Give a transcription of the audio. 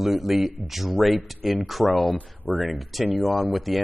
Absolutely draped in chrome. We're going to continue on with the